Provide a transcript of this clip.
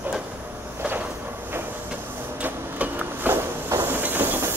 (no speech)